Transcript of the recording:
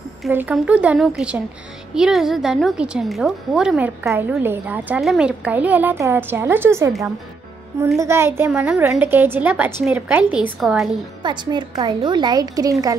Welcome to Dhanu kitchen. ఈరోజు ధను కిచెన్లో ఊర మిరపకాయలు లేదా చల్ల మిరపకాయలు ఎలా తయారు చేయాలో చూసేద్దాం. ముందుగా అయితే మనం 2 కేజీల పచ్చిమిరపకాయలు తీసుకోవాలి. పచ్చిమిరపకాయలు లైట్ గ్రీన్ colour.